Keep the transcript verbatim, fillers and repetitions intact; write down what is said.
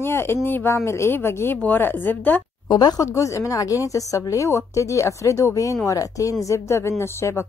اني بعمل إيه، بجيب ورق زبدة وباخد جزء من عجينة السابليه وابتدي افرده بين ورقتين زبدة بالنشابة.